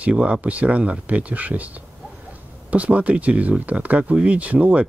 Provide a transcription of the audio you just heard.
Апасиранар 5,6. Посмотрите результат. Как вы видите, ну,